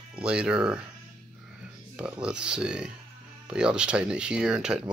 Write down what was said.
later, but let's see. But yeah, I'll just tighten it here and tighten